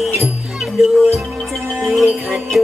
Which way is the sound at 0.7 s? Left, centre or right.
Centre.